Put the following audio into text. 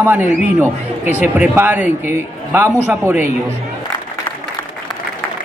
Aman el vino, que se preparen, que vamos a por ellos.